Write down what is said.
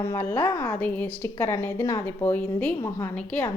వల్ల అది స్టిక్కర్ అనేది నాది పోయింది మొహానికి.